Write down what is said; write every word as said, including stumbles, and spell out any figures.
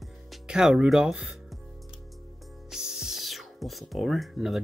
Kyle Rudolph. We'll flip over. Another